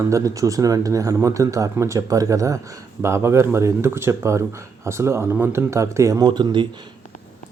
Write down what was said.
అందరిని చూసిన వెంటనే హనుమంతుని తాకమని చెప్పారు కదా బాబాగారు, మరి ఎందుకు చెప్పారు? అసలు హనుమంతుని తాకితే ఏమవుతుంది?